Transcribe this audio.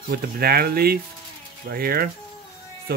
With the banana leaf right here. So.